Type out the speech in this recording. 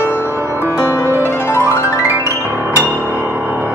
(no speech)